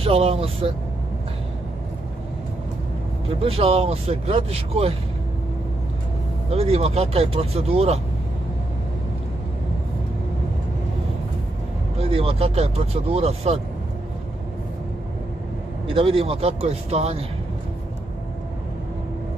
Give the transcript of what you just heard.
Približavamo se Gradiškoj, da vidimo kakva je procedura. Da vidimo kakva je procedura sad i da vidimo kako je stanje.